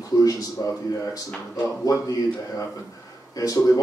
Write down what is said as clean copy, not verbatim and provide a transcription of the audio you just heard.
Conclusions about the accident, about what needed to happen. And so they've